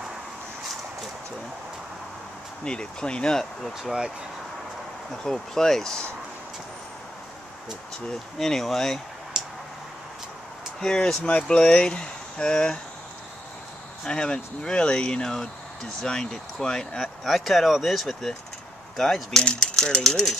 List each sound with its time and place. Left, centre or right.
2.6 s speech: centre
3.3 s speech: centre
5.1 s speech: centre
8.4 s speech: centre
9.3 s tick: centre
10.8 s speech: centre
11.5 s speech: left
14.0 s speech: centre
17.2 s speech: centre
19.3 s speech: centre